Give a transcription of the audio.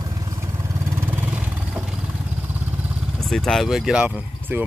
Let's see, Ty, we'll get off and see what